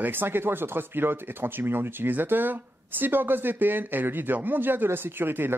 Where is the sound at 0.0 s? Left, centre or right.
Right.